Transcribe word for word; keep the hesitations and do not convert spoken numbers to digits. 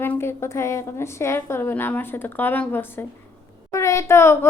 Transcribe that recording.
কে কোথায় শেয়ার করবেন আমার সাথে কমেন্ট বক্সে। এই তো।